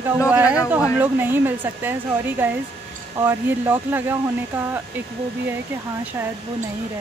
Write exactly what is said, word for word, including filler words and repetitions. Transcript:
लगा हुआ है तो हम लोग नहीं मिल सकते हैं, सॉरी गाइज। और ये लॉक लगा होने का एक वो भी है कि हाँ शायद वो नहीं रहे।